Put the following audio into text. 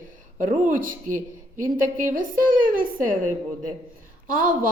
Ручки. Він такий веселий-веселий буде. А